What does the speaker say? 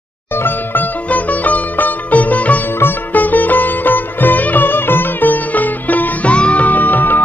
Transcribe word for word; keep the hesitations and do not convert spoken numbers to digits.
(no speech)